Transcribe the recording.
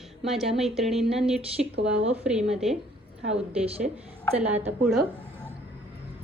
माझ्या मैत्रिणींना नीट शिकवावं फ्रीमध्ये, हा उद्देश आहे. चला आता पुढं.